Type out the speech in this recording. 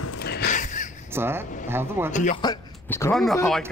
What's that? How's the weather? You want to know how I